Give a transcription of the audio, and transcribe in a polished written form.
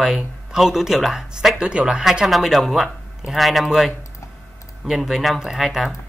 Hold tối thiểu là stake tối thiểu là 250 đồng đúng không ạ? Thì 250 nhân với 5,28.